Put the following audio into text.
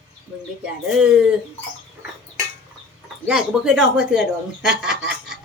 มึงเด้อจ้าเด้อ ยายก็บ่เคยดองเพื่อเทื่อดอก